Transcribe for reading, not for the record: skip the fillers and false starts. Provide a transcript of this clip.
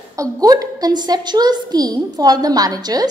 A good conceptual scheme for the managers.